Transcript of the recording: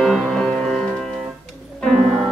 (no speech)